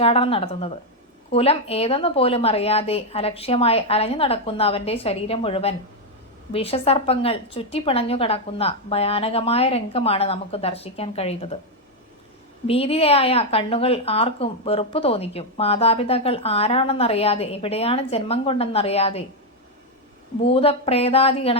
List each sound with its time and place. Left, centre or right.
0.0 s a woman's voice: centre
12.6 s a woman's voice: centre
20.4 s a woman's voice: centre